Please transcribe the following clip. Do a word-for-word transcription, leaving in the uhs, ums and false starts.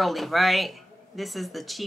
Right? This is the cheap.